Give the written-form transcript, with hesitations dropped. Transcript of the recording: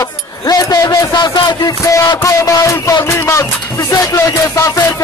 Λέτε δεν σας άγγιξε ακόμα η φωνή μας. Στις εκλογές σας έρχεται.